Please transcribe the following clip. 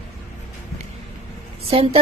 Center.